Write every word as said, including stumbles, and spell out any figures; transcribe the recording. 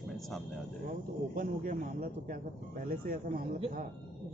में सामने आ जाएगा। वो तो ओपन हो गया मामला, तो क्या सर पहले से ऐसा मामला था?